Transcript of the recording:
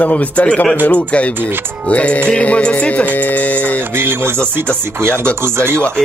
Mistari kama imeruka hivi. 2 mwezi wa 6. 2 mwezi wa 6, siku yangu ya kuzaliwa.